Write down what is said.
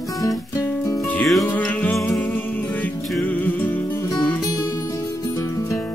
You were lonely too.